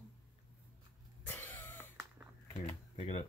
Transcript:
Here, pick it up.